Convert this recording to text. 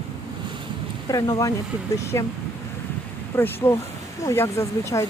Тренування під дощем пройшло, ну, як зазвичай.